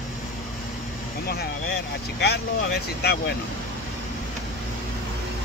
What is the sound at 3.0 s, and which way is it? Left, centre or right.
Speech, left.